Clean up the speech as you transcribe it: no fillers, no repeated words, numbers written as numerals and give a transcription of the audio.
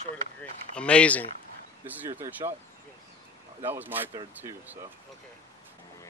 Short of the green. Amazing. This is your third shot? Yes. That was my third too, so. Okay.